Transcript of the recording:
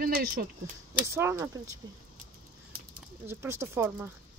На решетку. Да все равно, в принципе. Это просто форма.